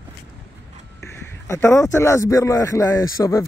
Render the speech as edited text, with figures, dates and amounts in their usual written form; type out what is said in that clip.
אתה לא רוצה להסביר לו איך לסובב?